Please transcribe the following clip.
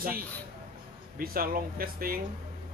Bisa long casting.